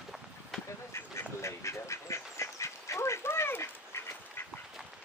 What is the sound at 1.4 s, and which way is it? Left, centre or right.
Duck, left.